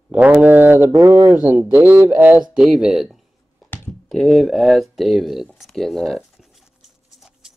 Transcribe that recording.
Going to the Brewers and Dave S. David. Dave S. David. Getting that.